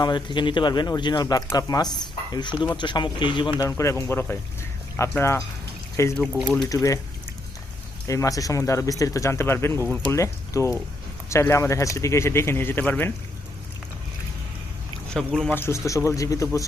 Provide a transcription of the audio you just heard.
আমাদের থেকে নিতে পারবেন। Original black cup মাছ, এগুলো শুধুমাত্র শামুক খেয়ে জীবন ধারণ করে এবং বড় হয়। আপনারা ফেসবুক, গুগল, ইউটিউবে এই মাছের সম্বন্ধে আরও বিস্তারিত জানতে পারবেন গুগল করলে। তো চাইলে আমাদের হ্যাচারি থেকে এসে দেখে নিয়ে যেতে পারবেন। সবগুলো মাছ সুস্থ সবল, জীবিত।